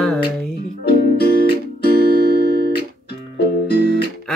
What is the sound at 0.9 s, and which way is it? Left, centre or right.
Music, left.